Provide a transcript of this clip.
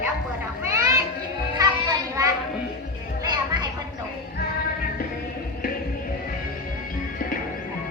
แล้วเปิดออกแม่กินข้าวตัวนี้วะ เลยเอามาให้เพิ่นดม